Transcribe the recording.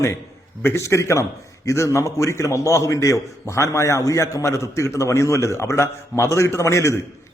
ബഹിഷ്കരിക്കണം. ഇത് നമുക്ക് ഒരിക്കലും അള്ളാഹുവിന്റെയോ മഹാന്മായ ഔലിയാക്കന്മാരുടെ തൃപ്തി കിട്ടുന്ന പണിയൊന്നുമല്ലത്, അവരുടെ മദത് കിട്ടുന്ന പണിയല്ലത്.